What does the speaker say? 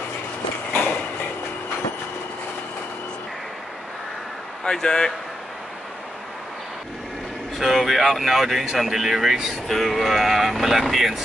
Hi Jack. So we're out now doing some deliveries to Melati and